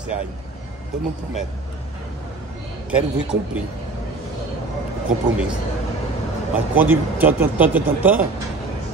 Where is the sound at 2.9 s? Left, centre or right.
Centre.